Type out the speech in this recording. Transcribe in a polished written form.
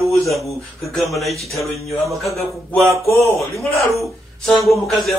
Alowooza mbu kegamba, naye kitalo nnyo, amaka gakugwako, oli mulalu. Sanga omukazi.